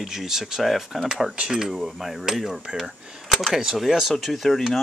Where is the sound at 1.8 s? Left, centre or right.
Centre.